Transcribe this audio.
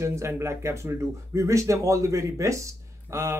And Black Caps will do. We wish them all the very best.